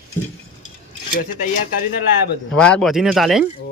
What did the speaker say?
ત્યાંથી તૈયાર કરીને લાયા બધું. વાર બધીને ચાલે એમ?